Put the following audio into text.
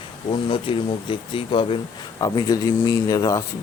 উন্নতির মুখ দেখতেই পাবেন। আপনি যদি মীন রাশি।